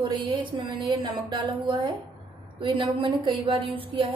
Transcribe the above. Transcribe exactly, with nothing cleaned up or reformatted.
हो रही है, इसमें मैंने ये नमक डाला हुआ है। तो ये नमक मैंने कई बार यूज़ किया है।